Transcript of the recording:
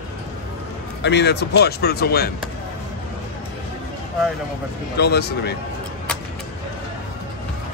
I mean, it's a push, but it's a win. All right, no more bets. Don't listen to me.